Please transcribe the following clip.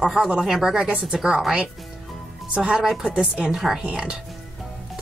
Or her little hamburger. I guess it's a girl, right? So how do I put this in her hand?